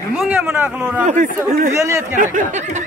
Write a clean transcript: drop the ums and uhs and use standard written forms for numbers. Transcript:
Bunga bunaqa qilaveradi, uyalayotgan ekan.